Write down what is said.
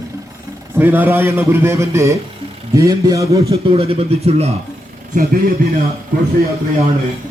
ശ്രീനാരായണ ഗുരുദേവന്റെ ജയന്തി ആഘോഷത്തോടനുബന്ധിച്ചുള്ള ചതയദിന ഘോഷയാത്രയാണ്.